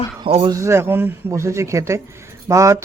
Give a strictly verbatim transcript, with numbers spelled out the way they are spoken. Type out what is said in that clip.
অবশেষে এখন বসেছি খেতে। ভাত।